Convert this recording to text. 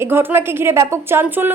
এই ঘটনাকে ঘিরে ব্যাপক চাঞ্চল্য।